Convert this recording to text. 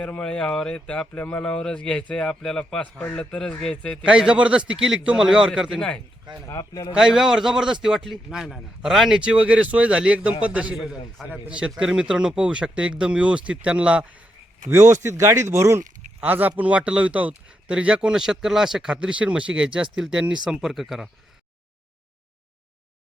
निर्मळ यावर आहे, ते आपल्या मनावरच घ्यायचंय, आपल्याला पास पडलं तरच घ्यायचंय ते. काही जबरदस्ती केली का तुम्हाला व्यवहार करताना? नाही आपल्याला. काही व्यवहार जबरदस्ती वाटली? नाही नाही नाही. राहण्याची वगैरे सोय झाली एकदम पद्धतशीर? शेतकरी मित्रांनो, पाहू शकता, एकदम व्यवस्थित त्यांना व्यवस्थित गाडीत भरून आज आपण वाट लावित आहोत. तरी ज्या कोणा शेतकऱ्याला अशा खात्रीशीर म्हशी घ्यायच्या असतील त्यांनी संपर्क करा.